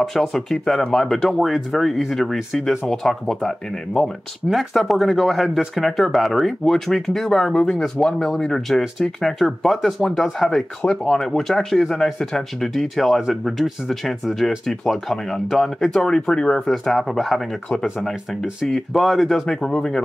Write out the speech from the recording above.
Shell, so keep that in mind, but don't worry, it's very easy to reseat this, and we'll talk about that in a moment. Next up, we're going to go ahead and disconnect our battery, which we can do by removing this 1mm JST connector, but this one does have a clip on it, which actually is a nice attention to detail as it reduces the chance of the JST plug coming undone. It's already pretty rare for this to happen, but having a clip is a nice thing to see, but it does make removing it